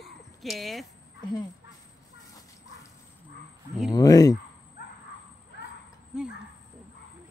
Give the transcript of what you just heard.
¿Qué es? Uy.